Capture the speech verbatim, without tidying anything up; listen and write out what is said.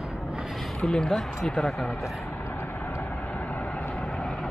ಇಲ್ಲಿಂದ ಈ ಥರ ಕಾಣುತ್ತೆ.